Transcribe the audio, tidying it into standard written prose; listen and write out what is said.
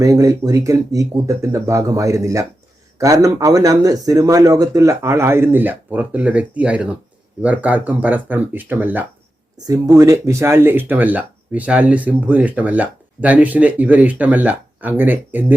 സമയങ്ങളിൽ ഒരിക്കലും ഈ കൂട്ടത്തിന്റെ ഭാഗമായിരുന്നില്ല. കാരണം അവൻ അന്ന് സിനിമാ ലോകത്തുള്ള ആളായിരുന്നില്ല, പുറത്തുള്ള വ്യക്തിയായിരുന്നു. ഇവർക്കാർക്കും പരസ്പരം ഇഷ്ടമല്ല. സിംബുവിന് വിശാലിനെ ഇഷ്ടമല്ല, വിശാലിന് സിംബുവിനെ ഇഷ്ടമല്ല, ധനുഷിന് ഇവരെ ഇഷ്ടമല്ല. അങ്ങനെ.